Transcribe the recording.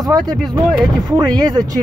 Назвать объездной, эти фуры ездят через